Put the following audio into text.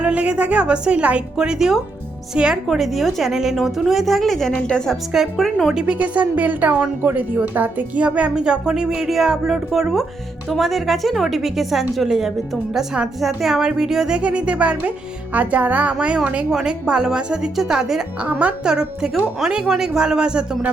লেগে থাকে অবশ্যই লাইক করে দিও, শেয়ার করে দিও। চ্যানেলে নতুন হয়ে থাকলে চ্যানেলটা সাবস্ক্রাইব করে নোটিফিকেশান বেলটা অন করে দিও। তাতে কি হবে, আমি যখনই ভিডিও আপলোড করব তোমাদের কাছে নোটিফিকেশান চলে যাবে, তোমরা সাথে সাথে আমার ভিডিও দেখে নিতে পারবে। আর যারা আমায় অনেক অনেক ভালোবাসা দিচ্ছ তাদের আমার তরফ থেকেও অনেক অনেক ভালোবাসা তোমরা।